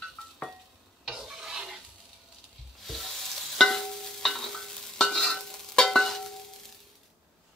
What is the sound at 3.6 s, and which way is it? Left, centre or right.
Stir, centre.